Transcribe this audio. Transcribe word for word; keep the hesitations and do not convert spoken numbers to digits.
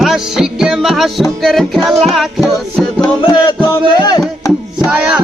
আশিকে মাসুকের খেলা খেলছে দমে দমে। ছায়া।